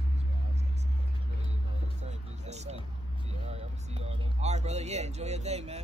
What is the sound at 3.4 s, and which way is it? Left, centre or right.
Speech, centre.